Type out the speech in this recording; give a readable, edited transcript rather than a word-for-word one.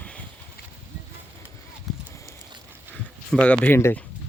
बघा भेंड आहे.